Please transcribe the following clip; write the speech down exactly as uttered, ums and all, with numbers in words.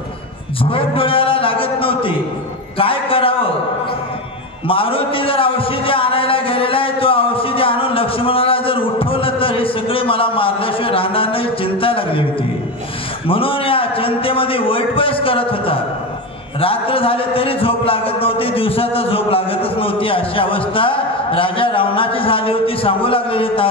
झोप डोळ्याला लागत नव्हती. काय करावं? मारुती जर औषधी आणायला गेलेला आहे, तो औषधी आणून लक्ष्मणाला जर उठवलं तर हे सगळे मला मारल्याशिवाय राहणार नाही, चिंता लागली होती. म्हणून या चिंतेमध्ये वाईट करत होता. रात्र झाले तरी झोप लागत नव्हती, दिवसात झोप लागतच नव्हती. अशी अवस्था राजा रावणाची झाली होती. सांगू लागलेले.